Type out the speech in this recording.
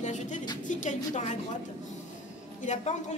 Il a jeté des petits cailloux dans la grotte. Il n'a pas entendu.